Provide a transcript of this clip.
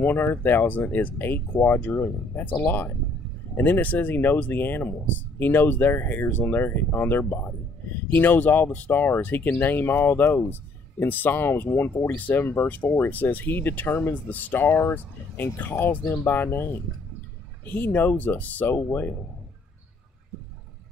100,000 is 8 quadrillion. That's a lot. And then it says he knows the animals. He knows their hairs on their body. He knows all the stars. He can name all those. In Psalms 147 verse 4, it says he determines the stars and calls them by name. He knows us so well.